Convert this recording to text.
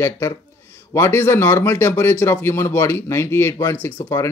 Reactor. What is the normal temperature of human body? 98.6 Fahrenheit.